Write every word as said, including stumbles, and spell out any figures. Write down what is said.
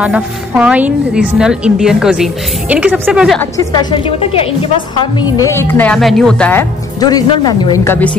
Fine regional Indian cuisine. इनकी सबसे पहले अच्छी स्पेशलिटी पता क्या, इनके पास हर महीने एक नया मेन्यू होता है जो रीजनल मेन्यू है इनका बेसिकली।